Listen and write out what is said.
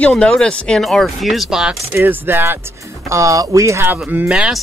You'll notice in our fuse box is that we have massive